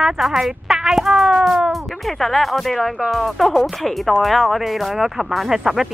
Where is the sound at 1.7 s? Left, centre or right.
Centre.